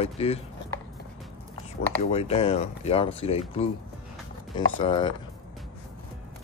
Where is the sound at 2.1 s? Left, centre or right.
Centre.